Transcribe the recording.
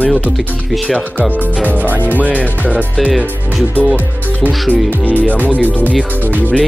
О таких вещах, как аниме, карате, дзюдо, суши и о многих других явлениях.